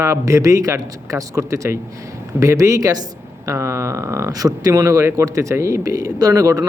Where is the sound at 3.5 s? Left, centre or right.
Right.